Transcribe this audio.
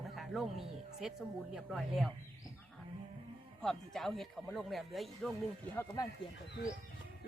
นะคะโรงนี้เสร็จสมบูรณ์เรียบร้อยแล้ว พร้อมที่จะเอาเห็ดเขามาลงแล้วเหลืออีกโรงหนึ่งที่เขากำลังเตรียมก็คือ